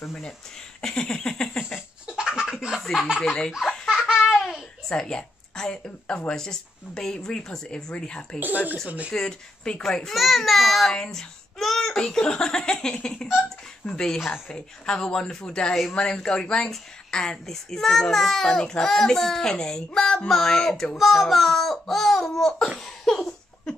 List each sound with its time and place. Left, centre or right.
0.7 s a sound: centre
2.0 s a sound: centre
2.8 s speech: centre
3.2 s a child's voice: centre
4.1 s laughter: centre
4.8 s a child's voice: centre
8.4 s speech: right
9.1 s a child's voice: centre
10.1 s a child's voice: centre
22.8 s laughter: centre